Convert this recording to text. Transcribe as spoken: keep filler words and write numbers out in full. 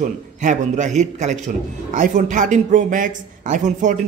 হ্যাঁ বন্ধুরা, hit collection iPhone thirteen Pro Max, iPhone fourteen.